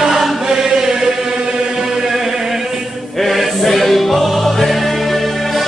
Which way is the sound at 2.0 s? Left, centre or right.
Centre.